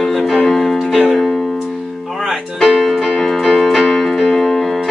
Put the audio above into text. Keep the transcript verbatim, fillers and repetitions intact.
Left, right, left together. All right.